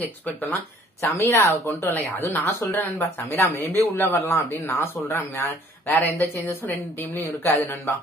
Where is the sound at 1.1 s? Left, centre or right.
Left.